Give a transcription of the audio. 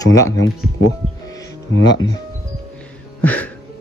Chuồng lợn phải không bố? Chuồng lợn này.